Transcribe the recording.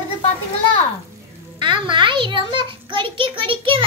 பாத்தீங்களா? ஆமா, இது ரொம்ப கொதிக்க கொதிக்க.